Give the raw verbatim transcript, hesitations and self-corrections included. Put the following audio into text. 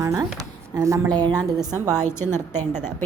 ആണ് നമ്മൾ ഏഴാം ദിവസം വായിച്ച് നിർത്തേണ്ടത്. അപ്പോൾ.